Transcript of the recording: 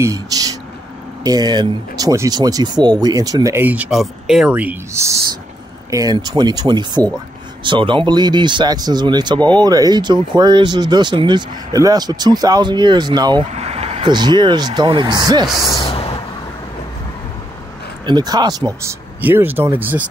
Age in 2024. We're entering the age of Aries in 2024. So don't believe these Saxons when they talk about, oh, the age of Aquarius is this and this. It lasts for 2,000 years now, because years don't exist in the cosmos. Years don't exist.